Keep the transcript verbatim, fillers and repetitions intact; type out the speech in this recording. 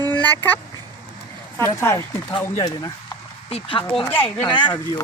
นะครับ เดี๋ยวถ่ายติดพระองค์ใหญ่เลยนะ ติดพระองค์ใหญ่ด้วยนะ ถ่ายวิดีโอ